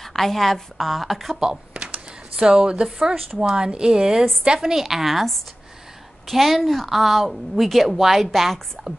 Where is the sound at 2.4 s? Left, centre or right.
Right.